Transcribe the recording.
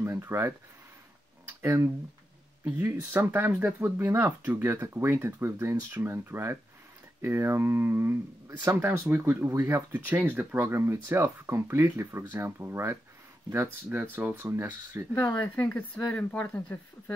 Right? And sometimes that would be enough to get acquainted with the instrument, right? Sometimes we have to change the program itself completely, for example, right? That's also necessary. Well, I think it's very important if